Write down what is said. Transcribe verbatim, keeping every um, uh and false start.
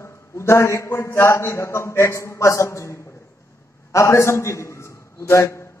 ઉદાહરણ એક પોઈન્ટ ચાર ની રકમ ટેક્સ્ટ બુકમાં સમજવી પડે. આપણે સમજી લીધી છે ઉદાહરણ.